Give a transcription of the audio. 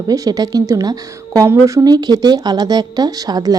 সেটা কিন্তু না, কম রসুনেই খেতে আলাদা একটা স্বাদ লাগে।